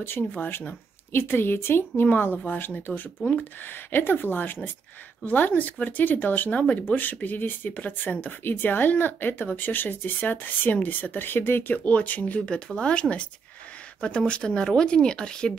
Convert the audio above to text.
Очень важно. И третий, немаловажный тоже пункт, это влажность. Влажность в квартире должна быть больше 50%. Идеально это вообще 60-70%. Орхидейки очень любят влажность, потому что на родине